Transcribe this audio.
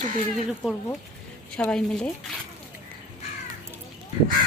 একটু বেরু বেরু করবো সবাই মিলে।